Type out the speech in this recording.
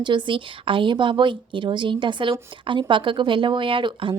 చూసి అయ్యే బాబోయ్ ఈరోజు ఏంటి అసలు అని పక్కకు వెళ్ళబోయాడు.